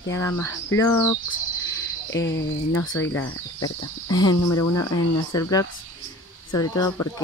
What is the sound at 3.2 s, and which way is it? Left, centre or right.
Speech, left.